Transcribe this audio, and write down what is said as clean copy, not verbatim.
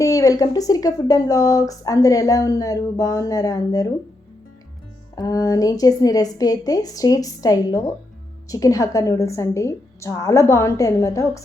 Welcome to Sirika food and blogs. అందరు ఎలా ఉన్నారు? బాగున్నారా అందరూ? నేను చేసిన రెసిపీ అయితే స్ట్రీట్ స్టైల్లో chicken hakka noodles అండి. చాలా బాగుంటాయి అనమాట.